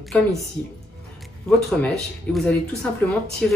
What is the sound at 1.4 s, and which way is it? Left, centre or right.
Speech, centre.